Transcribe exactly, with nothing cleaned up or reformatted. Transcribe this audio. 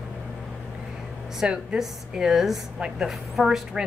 So this is like the first rendition.